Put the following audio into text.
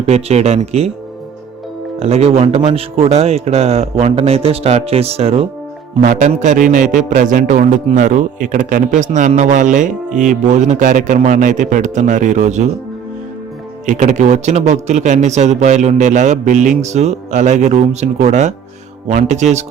Prepare చేయడానికి. అలాగే వంట మనిషి కూడా ఇక్కడ వంటనైతే స్టార్ట్ చేస్తారు. మటన్ కర్రీని అయితే ప్రజెంట్ వండుతున్నారు. ఇక్కడ కనిపిస్తున్న అన్న వాళ్ళే ఈ భోజన కార్యక్రమాన్ని అయితే పెడుతున్నారు ఈరోజు. ఇక్కడికి వచ్చిన భక్తులకు అన్ని సదుపాయాలు ఉండేలాగా బిల్డింగ్స్ అలాగే రూమ్స్ని కూడా వంట చేసుకు.